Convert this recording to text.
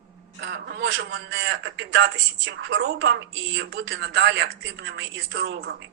Ми можемо не піддатися цим хворобам і бути надалі активними і здоровими.